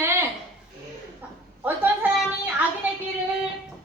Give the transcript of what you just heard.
어떤 사람이 악인의 길을